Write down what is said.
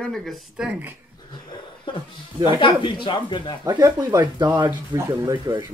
Niggas stink. Yeah, I got pizza. I'm good now. I can't believe I dodged freaking licorice.